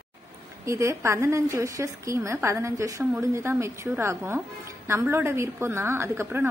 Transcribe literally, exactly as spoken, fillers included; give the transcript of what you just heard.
இது பதினஞ்சு வருஷம் ஸ்கீமு. பதினஞ்சு வருஷம் முடிஞ்சு தான் மெச்சூர் ஆகும். நம்மளோட விருப்பம் தான். அதுக்கப்புறம்.